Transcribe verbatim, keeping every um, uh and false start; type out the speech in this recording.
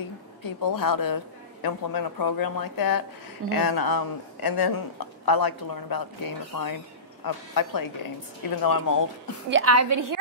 People how to implement a program like that, mm-hmm. and um, and then I like to learn about gamifying. I, I play games, even though I'm old. Yeah, I've been hearing.